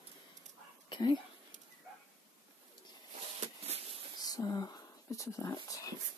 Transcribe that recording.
Okay, so a bit of that.